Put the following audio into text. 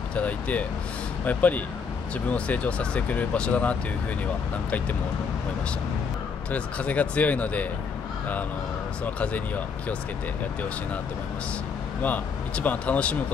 いただいて、やっぱり自分を成長させてくれる場所だなというふうには何回言っても思いました。とりあえず風が強いので、その風には気をつけてやってほしいなと思いますし、一番楽しむこ